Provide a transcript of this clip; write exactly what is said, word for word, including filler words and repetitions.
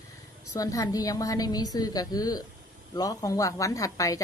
ส่วนท่านที่ยังบ่ทันได้มีชื่อก็คือรอของว่าวันถัดไปจ้ะ